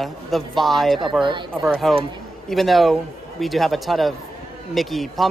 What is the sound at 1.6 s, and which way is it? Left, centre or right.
Speech, centre.